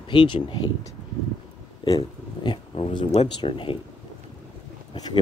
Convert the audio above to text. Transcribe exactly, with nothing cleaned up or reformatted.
Page and Haight. Uh, yeah, or was it Webster and Haight? I forget.